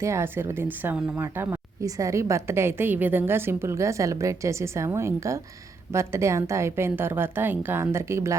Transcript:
ఆశీర్వదించామన్నమాట. ఈసారి బర్త్డే అయితే ఈ విధంగా సింపుల్గా సెలబ్రేట్ చేసేసాము. ఇంకా బర్త్డే అంతా అయిపోయిన తర్వాత ఇంకా అందరికీ బ్లాక్.